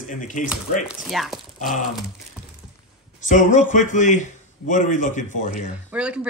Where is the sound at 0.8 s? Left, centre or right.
Centre.